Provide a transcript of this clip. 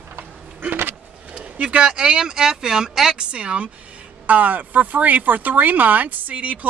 You've got AM, FM, XM for free for 3 months, CD